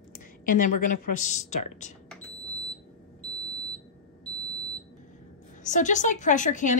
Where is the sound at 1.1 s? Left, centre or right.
Left.